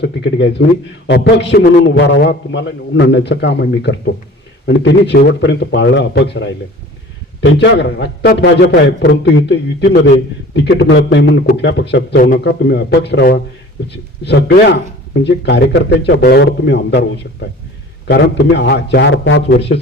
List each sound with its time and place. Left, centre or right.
0.0 s speech: left
10.5 s speech: left